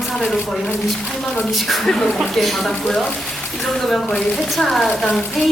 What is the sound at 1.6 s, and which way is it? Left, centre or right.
A woman's voice, centre.